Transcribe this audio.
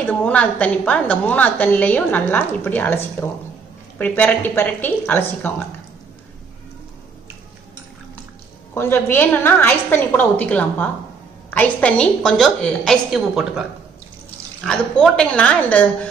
இது மூணாவது தண்ணிப்பா. இந்த மூணாவது தண்ணிலையும் நல்லா இப்படி அலசிக்கிறோம். இப்படி பெரட்டி பெரட்டி அலசிக்கோங்க. கொஞ்சம் வேணும்னா ஐஸ் தண்ணி கூட ஊற்றிக்கலாம்ப்பா. ஐஸ் தண்ணி கொஞ்சம் ஐஸ் கியூப் போட்டுக்கலாம். அது போட்டிங்கன்னா இந்த